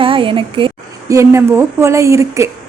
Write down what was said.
எனக்கு என்னவோ போல இருக்கு.